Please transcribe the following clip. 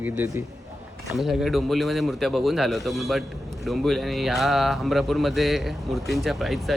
बघितली होती. आम्ही सगळे डोंबिवलीमध्ये मूर्त्या बघून झालो होतो, बट डोंबिवली आणि ह्या हमरापूरमध्ये मूर्तींच्या प्राईसचा.